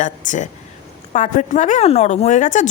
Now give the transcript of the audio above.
যাচ্ছে। পারফেক্টভাবে আমার নরম হয়ে গেছে।